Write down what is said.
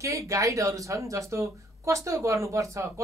केही गाइडहरू छन्, जस्तो कस्तो गर्नुपर्छ।